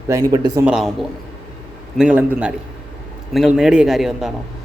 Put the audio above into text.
ഇതാ ഇനിയിപ്പോൾ ഡിസംബർ ആവാൻ പോകുന്നു. നിങ്ങൾ എന്ത് നേടി? നിങ്ങൾ നേടിയ കാര്യം എന്താണോ?